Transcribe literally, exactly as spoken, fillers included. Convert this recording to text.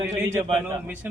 నేనేం చెప్తాను, మిషన్.